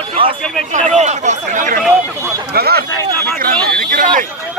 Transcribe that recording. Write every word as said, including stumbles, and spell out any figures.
Budget పెట్టినారు. వెనక్కి రండి.